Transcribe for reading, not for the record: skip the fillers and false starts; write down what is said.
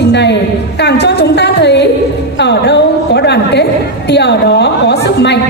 Này càng cho chúng ta thấy ở đâu có đoàn kết thì ở đó có sức mạnh.